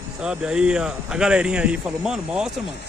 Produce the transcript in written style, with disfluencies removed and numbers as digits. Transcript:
Sabe? Aí a galerinha aí falou, mano, mostra, mano.